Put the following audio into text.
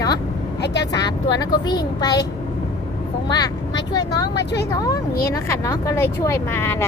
เนาะไอ้เจ้าสามตัวนั้นก็วิ่งไป คงว่ามาช่วยน้องมาช่วยน้องอย่างนี้นะคะเนาะก็เลยช่วยมาแหละ